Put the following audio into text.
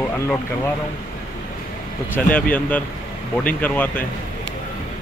Unload करवा रहा हूँ। तो चले अभी अंदर बोर्डिंग करवाते हैं।